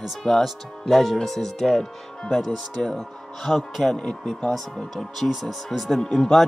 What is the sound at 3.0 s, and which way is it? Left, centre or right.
Speech, centre.